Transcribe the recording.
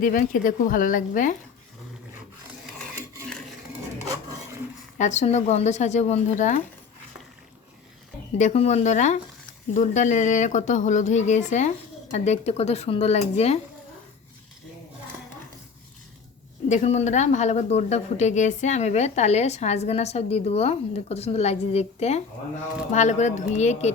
দিবেন, খেতে খুব ভালো লাগবে। এত সুন্দর গন্ধ ছাড়ছে বন্ধুরা। দেখুন বন্ধুরা, দুধটা লেড়ে লেড়ে কত হলুদ হয়ে গিয়েছে আর দেখতে কত সুন্দর লাগছে। দেখুন বন্ধুরা, ভালো করে দুধটা ফুটে গিয়েছে। আমি এবার তালের শাঁসগানা সব দিয়ে দেবো। কত সুন্দর লাগছে দেখতে। ভালো করে ধুয়ে কেটে।